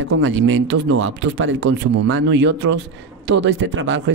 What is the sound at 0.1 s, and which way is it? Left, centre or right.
Speech, right.